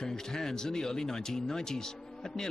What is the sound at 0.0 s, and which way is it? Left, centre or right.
Speech, centre.